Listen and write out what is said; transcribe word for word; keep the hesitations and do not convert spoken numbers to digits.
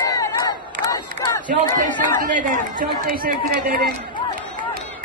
Çok teşekkür ederim. Çok teşekkür ederim.